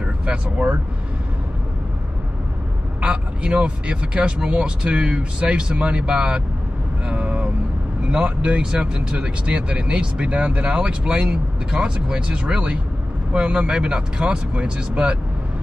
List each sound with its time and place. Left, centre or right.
0.0 s speech: right
3.0 s speech: right
7.1 s vehicle: right
8.1 s speech: right